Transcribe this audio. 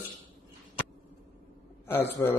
As well.